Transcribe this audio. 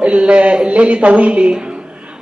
الليلة طويلة.